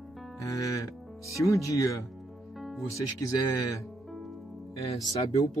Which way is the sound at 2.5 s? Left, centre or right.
Centre.